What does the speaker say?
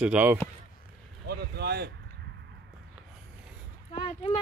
Auf. Oder drei. Warte.